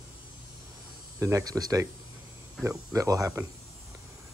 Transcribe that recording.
The next mistake that will happen.